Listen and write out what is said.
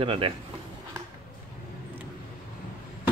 Rất là đẹp.